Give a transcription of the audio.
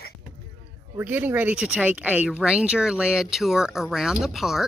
We're getting ready to take a ranger-led tour around the park.